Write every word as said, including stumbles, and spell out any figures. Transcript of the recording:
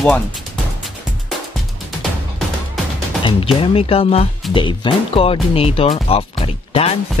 One. I'm Jeremy Calma, the event coordinator of Karigtan.